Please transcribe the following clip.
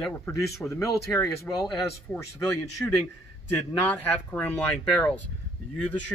That were produced for the military as well as for civilian shooting did not have chrome-lined barrels. You, the